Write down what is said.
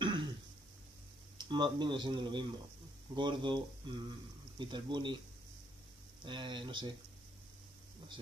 Viene siendo lo mismo. Gordo, Mr. Bunny, no sé. No sé.